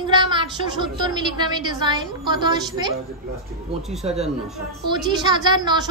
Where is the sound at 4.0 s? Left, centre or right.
Centre.